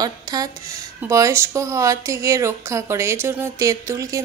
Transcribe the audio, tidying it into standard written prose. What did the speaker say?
অর্থাৎ বয়স্ক হওয়া থেকে রক্ষা করে। এজন্য তেঁতুল।